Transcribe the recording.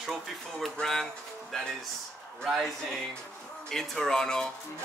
Trophy Forward brand that is rising in Toronto.